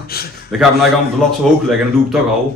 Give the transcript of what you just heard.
Dan ga ik nou allemaal de lat zo hoog leggen en dat doe ik toch al.